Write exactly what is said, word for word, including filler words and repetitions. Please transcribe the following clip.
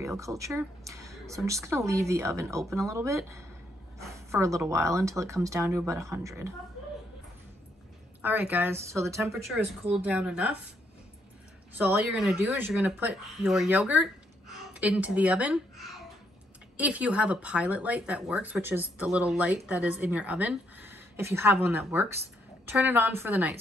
Culture. So I'm just gonna leave the oven open a little bit for a little while until it comes down to about a hundred. All right guys, so the temperature is cooled down enough. So all you're gonna do is you're gonna put your yogurt into the oven. If you have a pilot light that works, which is the little light that is in your oven, if you have one that works, turn it on for the night.